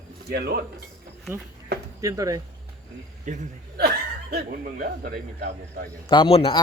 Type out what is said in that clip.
เปลี่ยนรถ เปลี่ยนตัวใด หมุนมึงแล้วตัวใดมีตาหมุนตาหยัง ตามนนะ